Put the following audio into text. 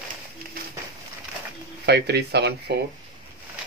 5374.